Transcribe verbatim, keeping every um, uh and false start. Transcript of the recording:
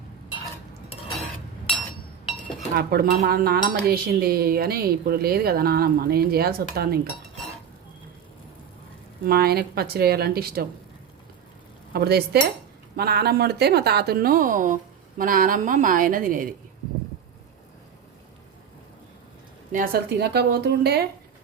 అప్పుడు మా మా నానమ్మ చేసింది కానీ ఇప్పుడు లేదు కదా నానమ్మ, నేను చేయాల్సి వస్తుంది. ఇంకా మా ఆయనకు పచ్చి రొయ్యలు అంటే ఇష్టం. అప్పుడు తెస్తే మా నానమ్మ వండితే మా తాతను మా నానమ్మ మా ఆయన తినేది. నేను అసలు తినకపోతుండే.